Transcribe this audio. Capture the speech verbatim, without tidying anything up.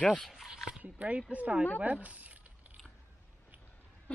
Yes. She braved the spider webs.